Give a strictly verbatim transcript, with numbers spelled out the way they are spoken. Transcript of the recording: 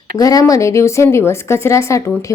घरामध्ये दिवसेंदिवस कचरा साठवून ठेवू.